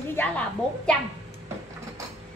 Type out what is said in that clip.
Với giá là 400.